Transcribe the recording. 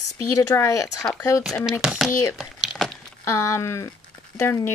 Speedry top coats. I'm going to keep. They're new.